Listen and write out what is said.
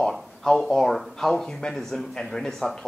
How Humanism and Renaissance.